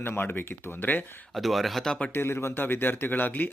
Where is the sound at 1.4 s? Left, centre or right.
Centre.